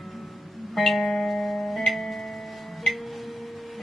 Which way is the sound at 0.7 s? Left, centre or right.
Centre.